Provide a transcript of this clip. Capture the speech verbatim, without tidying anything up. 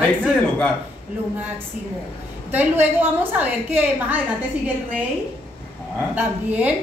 Reina del hogar. Lo máximo. Entonces luego vamos a ver que más adelante sigue el rey. Ah. También.